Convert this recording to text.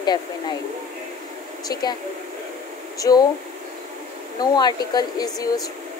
Indefinite, ठीक है। जो no article is used.